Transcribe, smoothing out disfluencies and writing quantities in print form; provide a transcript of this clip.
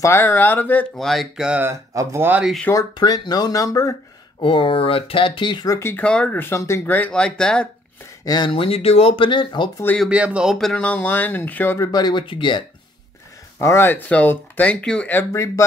Fire out of it, like a Vladdy short print, no number, or a Tatis rookie card or something great like that. And when you do open it, hopefully you'll be able to open it online and show everybody what you get. All right, so thank you, everybody.